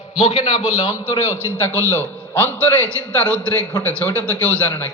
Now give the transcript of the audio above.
মুখে না বললে অন্তরেও চিন্তা করলেও অন্তরে চিন্তার উদ্রেক ঘটেছে, ওইটা তো কেউ জানে না।